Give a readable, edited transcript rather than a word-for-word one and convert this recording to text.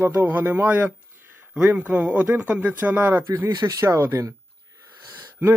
Довго немає. Вимкнув один кондиціонер, а пізніше ще один. Ну,